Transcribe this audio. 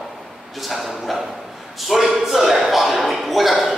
就产生污染。所以这两个化学溶液不会在同